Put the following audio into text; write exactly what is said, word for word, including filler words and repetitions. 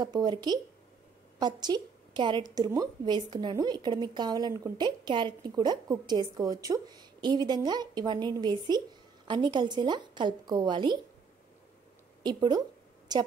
Cup వరకు పచ్చి carrot తురుము వేసుకున్నాను. ఇక్కడ మీకు కావాలనుకుంటే క్యారెట్ని కూడా కుక్ చేసుకోవచ్చు. ఈ విధంగా ఇవన్నీ వేసి అన్నీ కలిసేలా కలుపుకోవాలి. ఇప్పుడు.